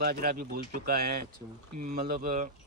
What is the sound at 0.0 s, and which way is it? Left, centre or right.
Speech, right.